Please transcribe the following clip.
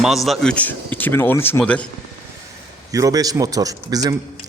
Mazda 3 2013 model. Euro 5 motor. Bizim